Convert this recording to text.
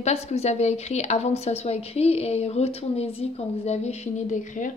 Pas ce que vous avez écrit avant que ça soit écrit et retournez-y quand vous avez fini d'écrire.